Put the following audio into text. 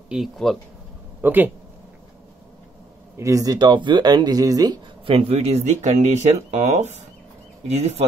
Equal. Okay, it is the top view and this is the front view. It is the condition of, it is the first.